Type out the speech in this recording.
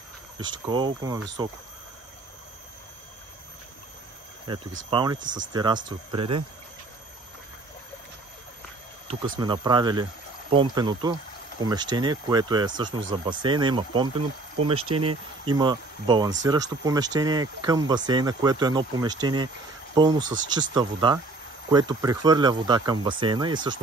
Вижте колко на високо. Ето ги спалните с терасите отпреде. Тук сме направили помпеното помещение, което е всъщност за басейна. Има помпено помещение, има балансиращо помещение към басейна, което е едно помещение пълно с чиста вода, което прехвърля вода към басейна и всъщност